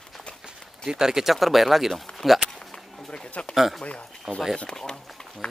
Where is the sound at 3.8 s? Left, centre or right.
Left.